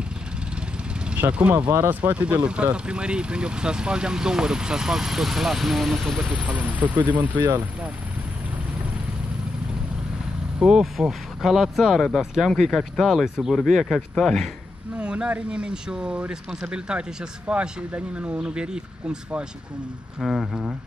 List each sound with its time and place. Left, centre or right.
1.9 s speech: right
2.2 s speech: right; by 6.3 s centre
6.3 s speech: right
10.8 s speech: centre
15.0 s speech: right
20.2 s speech: centre